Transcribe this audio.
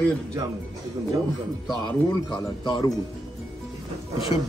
জাম, একদম জাম। দারুণ কালার, দারুণ। এসব।